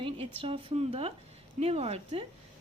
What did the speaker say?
Etrafında ne vardı?